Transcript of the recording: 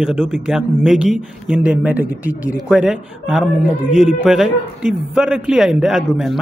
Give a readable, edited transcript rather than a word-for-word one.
Dong pi gak megi in dong imedde ki tic giri kwede ngat mo ma obiyeli peke tye very clear in the agreement.